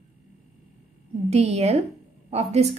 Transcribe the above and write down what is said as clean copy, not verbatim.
dl of this.